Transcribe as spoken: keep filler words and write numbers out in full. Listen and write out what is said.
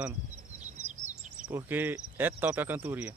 Porque é top a cantoria.